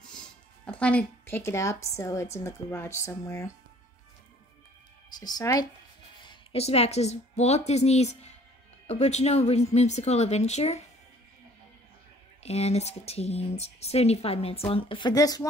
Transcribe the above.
I plan to pick it up, so it's in the garage somewhere. So side. Here's the back. It says Walt Disney's Original Whimsical Adventure. And this contains 75 minutes long. For this one,